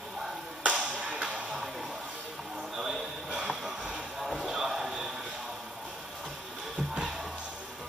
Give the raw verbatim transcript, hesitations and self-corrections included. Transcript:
Elliot, Josh and David.